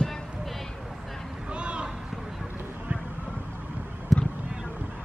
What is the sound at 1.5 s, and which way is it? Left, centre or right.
Vehicle, right.